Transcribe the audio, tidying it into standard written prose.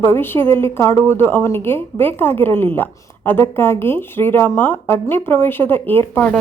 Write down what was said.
ಭವಿಷ್ಯದಲ್ಲಿ ಕಾಡುವುದು ಅವನಿಗೆ ಬೇಕಾಗಿರಲಿಲ್ಲ. ಅದಕ್ಕಾಗಿ ಶ್ರೀರಾಮ ಅಗ್ನಿಪ್ರವೇಶದ ಏರ್ಪಾಡನ್ನು.